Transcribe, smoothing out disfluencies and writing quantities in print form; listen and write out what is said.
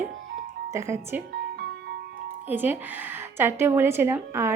দেখাচ্ছি। এই যে 4টে বলেছিলাম, আর।